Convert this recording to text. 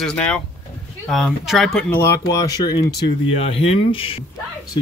Is now. Try putting the lock washer into the hinge so